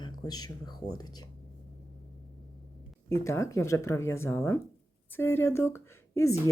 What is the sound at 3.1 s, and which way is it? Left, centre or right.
Speech, centre.